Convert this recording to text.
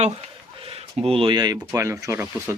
Було, я її буквально вчора посадив.